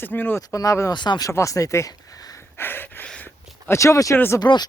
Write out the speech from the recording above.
Минут понадобилось нам, щоб вас знайти. А чого ви через заброшку?